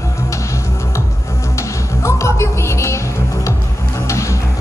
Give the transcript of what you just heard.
Un po' più vivi.